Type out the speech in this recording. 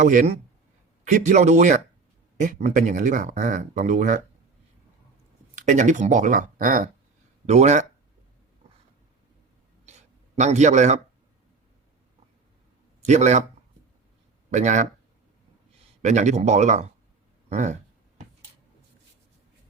เห็น คลิปที่เราดูเนี่ย เอ๊ะ มันเป็นอย่างนั้นหรือเปล่า ลองดูนะฮะ เป็นอย่างที่ผมบอกหรือเปล่า ดูนะฮะ นั่งเทียบเลยครับ เทียบเลยครับ เป็นไงครับ เป็นอย่างที่ผมบอกหรือเปล่า